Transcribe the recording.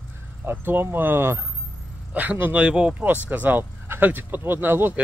О том, ну, на его вопрос сказал, а где подводная лодка?